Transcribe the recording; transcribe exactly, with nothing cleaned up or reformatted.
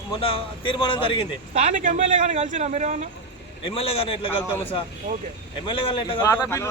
మొన్న తీర్మానం జరిగింది. స్థానిక ఎమ్మెల్యే గారిని కలిసినా మీరేమన్నా? ఎమ్మెల్యే గారిని ఎట్లా కలుతాము sir? Okay. MLA గారిని ఎట్లా కలుతాము?